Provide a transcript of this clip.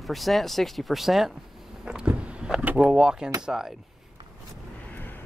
Percent, 60%. We'll walk inside.